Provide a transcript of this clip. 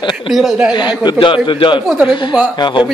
ดีได้หลายคน สุดยอดสุดยอด ไปพูดตอนนี้ผมว่า ครับผม